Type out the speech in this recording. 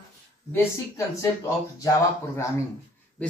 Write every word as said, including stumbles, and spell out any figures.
Basic concept of Java programming.